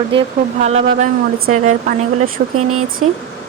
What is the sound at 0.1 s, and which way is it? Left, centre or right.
Speech, right.